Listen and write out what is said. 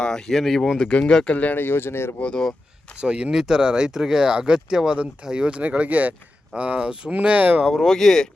ಏನು ಈ ಒಂದು ಗಂಗಾ ಕಲ್ಯಾಣ ಯೋಜನೆ ಇರ್ಬೋದು, ಸೊ ಇನ್ನಿತರ ರೈತರಿಗೆ ಅಗತ್ಯವಾದಂಥ ಯೋಜನೆಗಳಿಗೆ ಸುಮ್ಮನೆ ಅವ್ರು ಹೋಗಿ.